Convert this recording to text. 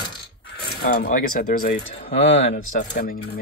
Like I said, there's a ton of stuff coming in the mail.